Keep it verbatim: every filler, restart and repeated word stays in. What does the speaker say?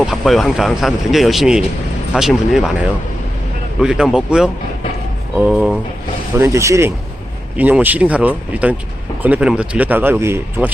바빠요. 항상 사람들 굉장히 열심히 하시는 분들이 많아요. 여기 일단 먹고요. 어, 저는 이제 시링, 인형호 시링 사러 일단 건너편에 먼저 들렸다가 여기 종합.